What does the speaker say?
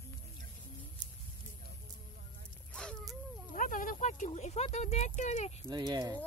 Photo de.